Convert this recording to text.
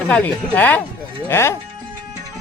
ખાલી હે હે.